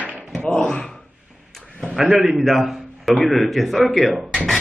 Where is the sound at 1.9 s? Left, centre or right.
Centre.